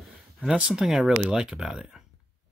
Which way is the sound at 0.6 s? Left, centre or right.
Centre.